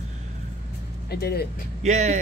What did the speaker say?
I did it. Yay!